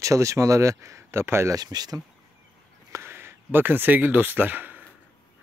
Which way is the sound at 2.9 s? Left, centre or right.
Right.